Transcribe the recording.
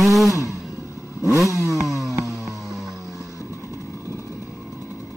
(no speech)